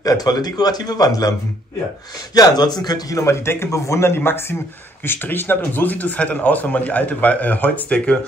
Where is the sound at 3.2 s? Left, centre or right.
Left.